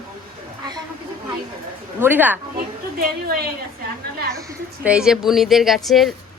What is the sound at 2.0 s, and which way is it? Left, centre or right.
Speech, centre.